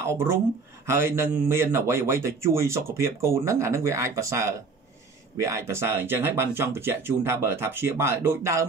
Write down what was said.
អប់រំ ហើយនឹងមានអ្វីអ្វីទៅជួយសុខភាពកូនហ្នឹង អាហ្នឹងវាអាចប្រសើរ វាអាចប្រសើរ។ អញ្ចឹងហើយបានចង់បញ្ជាក់ជូនថា បើថាព្យាបាលដូចដើម។